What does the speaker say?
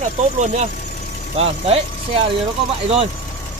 Là tốt luôn nhá. Vâng, đấy, xe thì nó có vậy thôi.